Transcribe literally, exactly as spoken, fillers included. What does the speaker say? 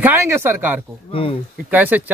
दिखाएंगे सरकार को कि कैसे।